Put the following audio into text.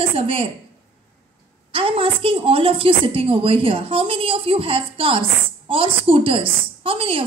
Us aware. I am asking all of you sitting over here, how many of you have cars or scooters? How many of